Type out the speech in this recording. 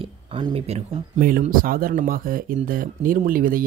ஆண்மை பெருகும். மேலும் சாதாரணமாக இந்த நீர்முள்ளி விதையை